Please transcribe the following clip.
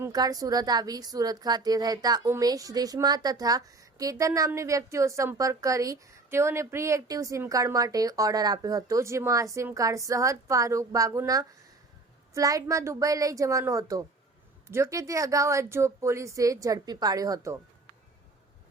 Card Surat આવી સુરત ખાતે રહેતા ઉમેશ, રેશમા તથા કેતન નામની વ્યક્તિઓ સંપર્ક કરી તેઓને pre active sim card માટે ઓર્ડર આપ્યો હતો, જેમાં આ સિમ કાર્ડ સહદ ફારૂક બાગુના ફ્લાઇટમાં દુબઈ લઈ જવાનો હતો. જોકે તે અગાઉ જ પોલીસે ઝડપી પાડ્યો હતો.